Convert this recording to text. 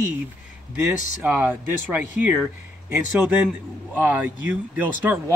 This right here, and so then they'll start.